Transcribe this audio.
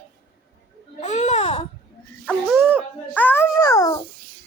আম্মা, আব্বু, আম্মু।